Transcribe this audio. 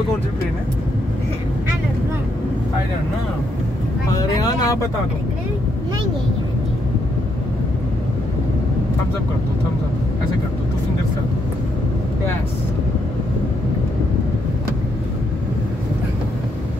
कौन सी ट्रेन है? I don't know. I don't know. Rehan आप बता दो। नहीं। थम्स अप कर दो, थम्स अप ऐसे कर दो, टू फिंगर्स कर दो। यस।